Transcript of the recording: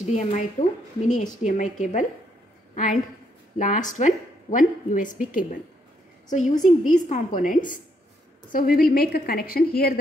HDMI to mini HDMI cable, and last one, one USB cable. So using these components, so we will make a connection. Here.